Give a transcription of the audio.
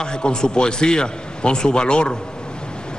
Con su poesía, con su valor.